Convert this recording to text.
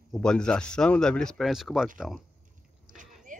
Urbanização da Vila Esperança Cubatão.